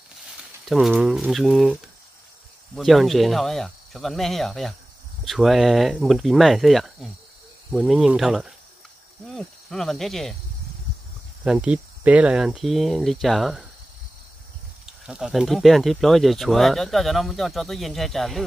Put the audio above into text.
Cho mình chứ chiang chế. Chúa muốn bị mẹ thế ạ. Muốn mấy nhưng thôi là. Nó là vấn đề gì? Lầnที่bé là lầnที่lý trả. Lầnที่bé lầnที่lối giờ chúa. Cho nó cho tôi nhìn thấy trả.